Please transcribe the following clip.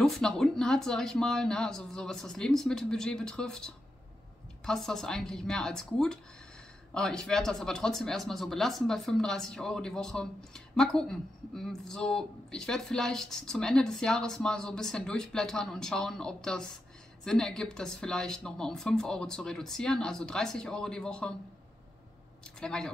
Luft nach unten hat, sag ich mal, ne? Also so was das Lebensmittelbudget betrifft, passt das eigentlich mehr als gut. Ich werde das aber trotzdem erstmal so belassen bei 35 Euro die Woche. Mal gucken. So, ich werde vielleicht zum Ende des Jahres mal so ein bisschen durchblättern und schauen, ob das Sinn ergibt, das vielleicht nochmal um 5 Euro zu reduzieren, also 30 Euro die Woche. Vielleicht mache ich auch